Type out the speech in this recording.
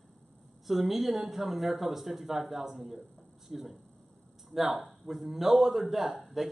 So the median income in Maricopa is $55,000 a year. Excuse me. Now, with no other debt, they